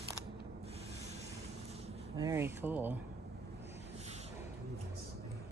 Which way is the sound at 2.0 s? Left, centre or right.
Centre.